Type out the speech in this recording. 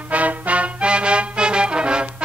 (no speech)